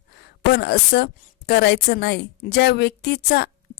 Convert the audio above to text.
पण असं करायचं नाही. ज्या व्यक्तीचा.